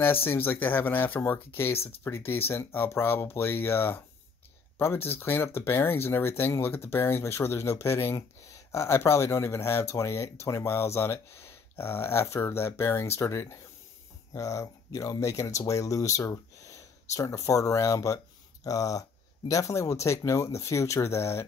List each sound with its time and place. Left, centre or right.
0.0 s speech: left